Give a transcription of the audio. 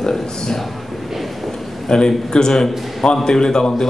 Eli kysyin Antti Ylitalon.